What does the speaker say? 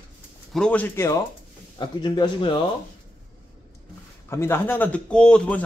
불어보실게요. 악기 준비하시고요. 갑니다. 한 장 다 듣고 두 번째.